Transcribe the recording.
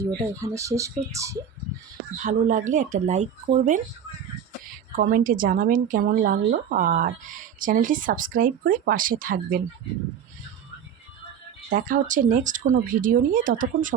ভিডিওটা এখানে শেষ করছি। ভালো লাগলে একটা লাইক করবেন, কমেন্টে জানাবেন কেমন লাগলো, আর চ্যানেলটি সাবস্ক্রাইব করে পাশে থাকবেন। দেখা হচ্ছে নেক্সট কোনো ভিডিও নিয়ে, ততক্ষণ।